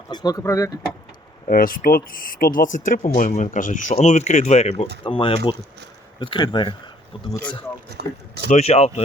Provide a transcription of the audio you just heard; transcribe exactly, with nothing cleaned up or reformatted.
А сколько пробег? Е, сто, сто двадцять три, по-моєму, він каже, що. А ну відкрий двері, бо там має бути. Відкрий двері, подивитися. Deutsche Auto.